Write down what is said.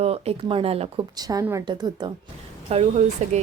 एक मनाला खूप छान वाटत होतं. हळूहळू सगळे.